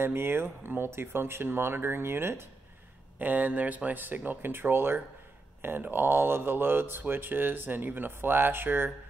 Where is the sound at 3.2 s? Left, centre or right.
Right.